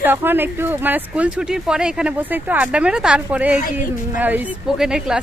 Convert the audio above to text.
তখন একটু মানে স্কুল ছুটির পরে এখানে বসে একটু আড্ডা মেরে তারপরে কি স্পোকেনের ক্লাস।